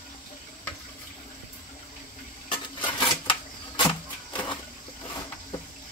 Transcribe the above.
(no speech)